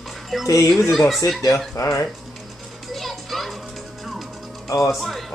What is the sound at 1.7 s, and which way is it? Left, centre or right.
Speech, left.